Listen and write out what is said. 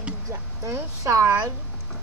The inside.